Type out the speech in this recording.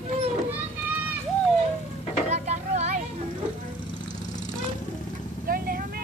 La carro ahí. Déjame.